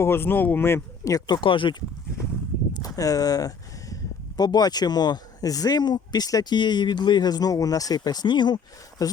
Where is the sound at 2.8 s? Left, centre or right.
Left.